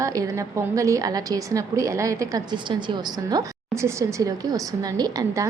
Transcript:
ఏదైనా పొంగలి అలా చేసినప్పుడు ఎలా అయితే కన్సిస్టెన్సీ వస్తుందో కన్సిస్టెన్సీలోకి వస్తుందండి. అండ్ దాని